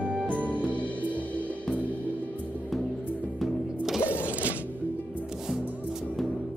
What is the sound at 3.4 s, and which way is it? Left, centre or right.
Music, centre.